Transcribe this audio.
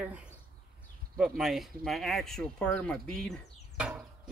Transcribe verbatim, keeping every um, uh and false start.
But my, my actual part of my bead.